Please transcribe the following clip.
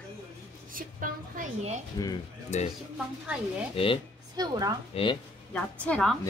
식빵 사이에 네. 식빵 사이에 예. 새우랑 예. 야채랑.